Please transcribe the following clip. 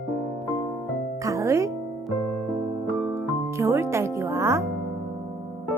가을, 겨울 딸기와.